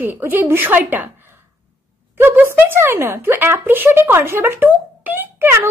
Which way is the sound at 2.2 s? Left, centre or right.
Right.